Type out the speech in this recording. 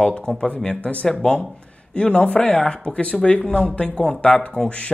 Com o pavimento. Então isso é bom. E o não frear, porque se o veículo não tem contato com o chão,